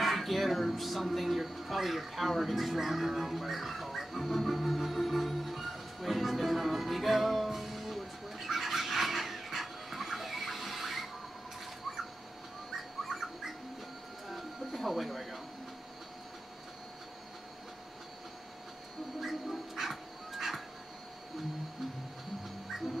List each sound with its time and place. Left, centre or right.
0.0 s speech: centre
1.0 s a sound: centre
13.1 s bird: centre
14.3 s music: centre
19.1 s music: centre
22.7 s dog: centre